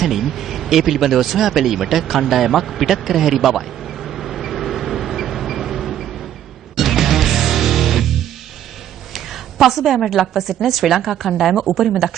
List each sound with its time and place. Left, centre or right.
0.0 s a sound: centre
6.8 s music: centre
9.1 s a woman's voice: centre